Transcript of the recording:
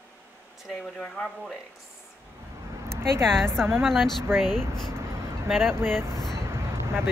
Today we're doing hard-boiled eggs. Hey guys, so I'm on my lunch break. Met up with my boo.